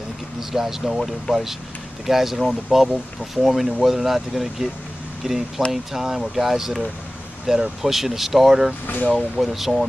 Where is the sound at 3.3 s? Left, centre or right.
Centre.